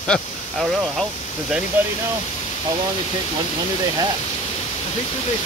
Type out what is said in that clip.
I don't know. How does anybody know how long it takes? When do they hatch? I think that they